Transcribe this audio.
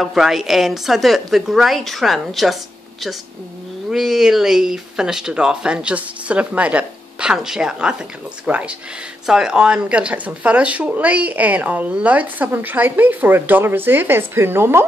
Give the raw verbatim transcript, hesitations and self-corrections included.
Grey, and so the, the grey trim just just really finished it off and just sort of made it punch out, and I think it looks great. So I'm going to take some photos shortly, and I'll load this up on TradeMe for a dollar reserve as per normal.